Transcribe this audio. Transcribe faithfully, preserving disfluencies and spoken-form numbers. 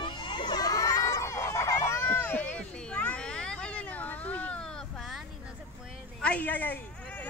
No, Fanny, no se puede. Ay, ay, ay.